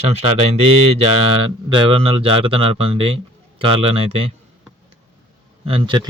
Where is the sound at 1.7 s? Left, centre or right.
Centre.